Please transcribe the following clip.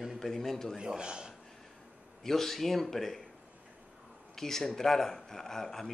Un impedimento de entrada. Yo siempre quise entrar a mi